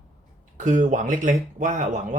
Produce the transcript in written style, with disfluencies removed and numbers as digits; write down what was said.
คือหวังเล็กๆ ว่าหวังว่า